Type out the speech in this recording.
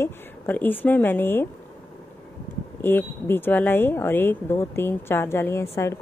पर इसमें मैंने ये एक बीच वाला ये और 1 2 3 4 जालियाँ इस साइड।